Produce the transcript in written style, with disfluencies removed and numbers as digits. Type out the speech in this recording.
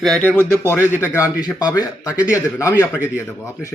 রাইটের মধ্যে পরে যেটা গ্যারান্টি সে পাবে তাকে দিয়ে দেবেন, আমি আপনাকে দিয়ে দেবো। আপনি।